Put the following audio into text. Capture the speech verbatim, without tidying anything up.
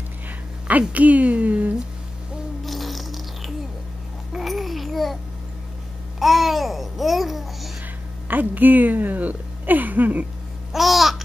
Agoo. Agoo.